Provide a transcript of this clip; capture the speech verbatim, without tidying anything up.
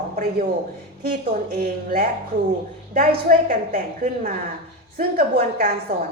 ประโยคที่ตนเองและครูได้ช่วยกันแต่งขึ้นมา ซึ่งกระบวนการสอน